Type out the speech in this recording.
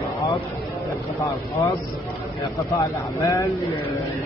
القطاع الخاص، قطاع الأعمال.